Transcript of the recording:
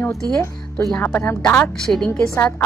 होती है। तो यहाँ पर हम डार्क शेडिंग के साथ।